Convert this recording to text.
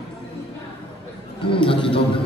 Jaki dobry.